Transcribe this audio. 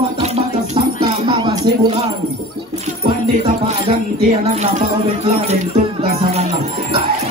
Tambaga sangka' mabase bulan. Pandita pa'gantiananna Pak Obet Laden tungka sanganna.